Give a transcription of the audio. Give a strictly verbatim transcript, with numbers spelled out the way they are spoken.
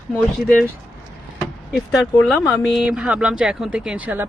মসজিদের ইফতার করলাম। আমি ভাবলাম যে এখন থেকে ইনশাল্লাহ।